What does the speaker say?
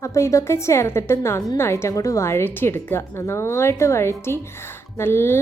അപ്പോൾ ഇതൊക്കെ ചേർത്തിട്ട് നന്നായിട്ട് അങ്ങോട്ട് വഴറ്റിയെടുക്കുക. നന്നായിട്ട് വഴറ്റി നല്ല